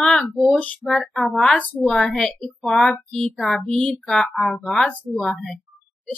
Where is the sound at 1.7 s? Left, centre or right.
Centre.